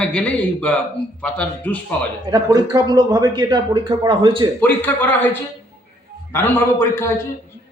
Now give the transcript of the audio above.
গেলে এই পাতার জুস পাওয়া যায়। এটা পরীক্ষামূলকভাবে কি এটা পরীক্ষা করা হয়েছে? পরীক্ষা করা হয়েছে, দারুণভাবে পরীক্ষা হয়েছে।